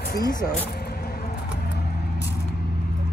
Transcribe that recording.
These are.